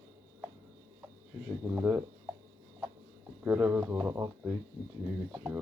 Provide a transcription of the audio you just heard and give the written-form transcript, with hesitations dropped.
Şu şekilde göreve doğru atlayıp videoyu bitiriyorum.